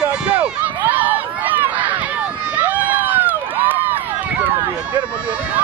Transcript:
Go! Get him, Aaliyah. Get him, Aaliyah.